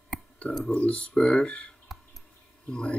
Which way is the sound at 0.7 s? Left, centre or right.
Left.